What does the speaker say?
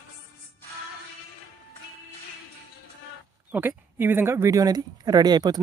Okay, ఈ విధంగా video అనేది రెడీ అయిపోతుంది.